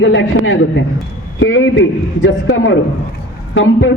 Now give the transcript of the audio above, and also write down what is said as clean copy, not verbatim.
Action ಆಗುತ್ತೆ. KEB, GESCOM ಅವರು compulsory.